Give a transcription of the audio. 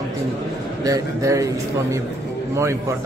Something that there is for me more important.